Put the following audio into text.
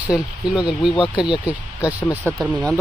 El hilo del Weed Whacker ya que casi se me está terminando.